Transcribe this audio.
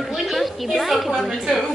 He's so clever too.